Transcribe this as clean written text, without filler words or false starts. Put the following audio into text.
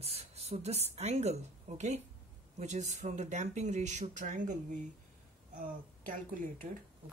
So this angle, okay, which is from the damping ratio triangle we calculated.